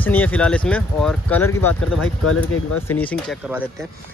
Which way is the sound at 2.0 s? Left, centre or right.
Left.